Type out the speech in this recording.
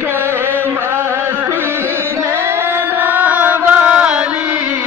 मस्ती नैना वाली।